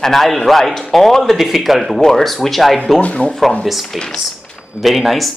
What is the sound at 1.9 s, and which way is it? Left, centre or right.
Speech, centre.